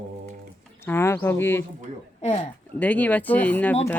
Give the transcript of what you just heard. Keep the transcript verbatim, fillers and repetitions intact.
아, 거기 예. 냉이밭이 있나 보다.